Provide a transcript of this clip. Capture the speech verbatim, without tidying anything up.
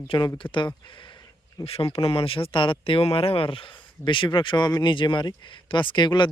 অভিজ্ঞতা সম্পন্ন মানুষ আছে, তারাতেও মারে, আর বেশিরভাগ সময় আমি নিজে মারি। তো আজকে এগুলা।